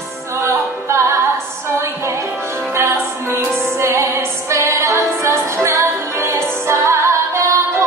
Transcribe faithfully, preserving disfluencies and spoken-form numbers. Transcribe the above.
Paso a paso iré tras mis esperanzas, nadie sabe.